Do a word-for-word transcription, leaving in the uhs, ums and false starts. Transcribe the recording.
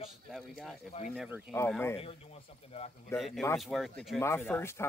That we got, if we never came out, Oh man, That, my, it, it was worth the trip for that. my first time.